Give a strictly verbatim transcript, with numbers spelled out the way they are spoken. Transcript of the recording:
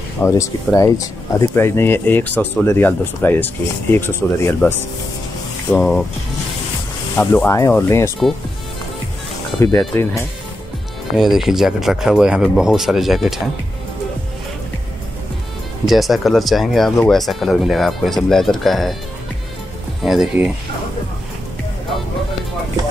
और इसकी प्राइस अधिक प्राइस नहीं है, एक सौ सोलह रियाल दोस्तों प्राइस इसकी है, एक सौ सोलह रियाल बस। तो आप लोग आएँ और लें इसको, काफ़ी बेहतरीन है। ये देखिए जैकेट रखा हुआ है यहाँ पे, बहुत सारे जैकेट हैं। जैसा कलर चाहेंगे आप लोग वैसा कलर मिलेगा आपको। ये सब लेदर का है, ये देखिए।